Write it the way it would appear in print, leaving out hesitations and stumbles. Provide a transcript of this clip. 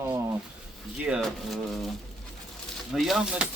Є в наявності.